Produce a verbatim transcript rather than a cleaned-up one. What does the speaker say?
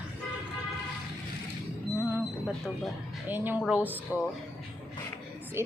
Hmm, tuba-tuba. Ayan yung rose ko.